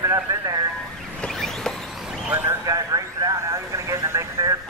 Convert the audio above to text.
Up in there. Letting those guys race it out. Now he's going to get in the mix there.